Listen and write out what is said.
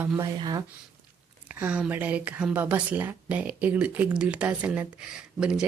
आंबा आहे हा. हा आंबा डायरेक्ट आंबा बसला एक 1-1.5 तास बनी.